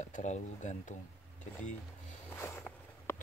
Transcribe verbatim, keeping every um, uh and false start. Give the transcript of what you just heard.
Terlalu gantung. Jadi.